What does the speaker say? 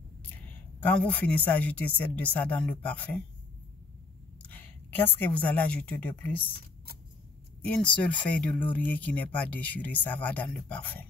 Quand vous finissez à ajouter cette de ça dans le parfum, qu'est-ce que vous allez ajouter de plus? Une seule feuille de laurier qui n'est pas déchirée, ça va dans le parfum.